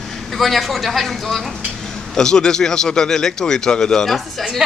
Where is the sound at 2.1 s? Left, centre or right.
Centre.